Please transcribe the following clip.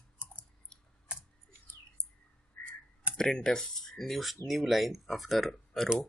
Printf new line after a row.